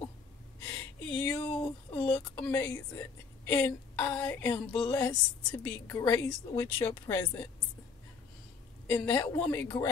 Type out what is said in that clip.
You look amazing, and I am blessed to be graced with your presence. And that woman